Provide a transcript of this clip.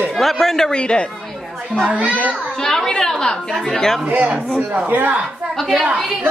Let Brenda read it. Can I read it? I'll read it out loud. Can I read it out loud? Yep. Yeah. Okay, I'm reading.